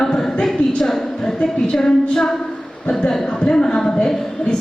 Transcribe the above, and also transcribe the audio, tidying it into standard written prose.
प्रत्येक टीचरांच्या बद्दल आपल्या मनामध्ये.